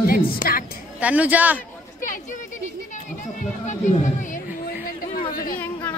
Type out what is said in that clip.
Start. Tanuja.